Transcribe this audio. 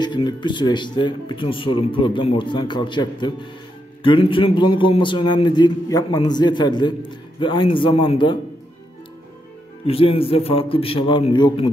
Günlük bir süreçte bütün sorun, problem ortadan kalkacaktır. Görüntünün bulanık olması önemli değil. Yapmanız yeterli. Ve aynı zamanda üzerinizde farklı bir şey var mı yok mu?